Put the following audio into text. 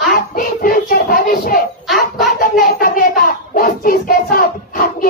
आपकी फ्यूचर भविष्य आपका निर्णय करने का उस चीज के साथ हम।